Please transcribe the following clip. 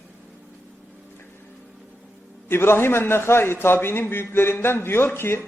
İbrahim en-Nehai tabiinin büyüklerinden diyor ki.